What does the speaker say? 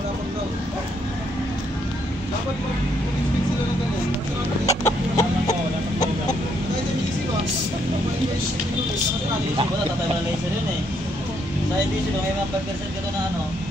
Dapat daw. Dapat mag-expect sila ng ganyan. Nakasarado na yun. Kahit sa MGC ba? Mag-expect yun eh. Nakasarado. Wala, tatay wala laser yun eh. Sa NBC, may mga 5% ka na ano.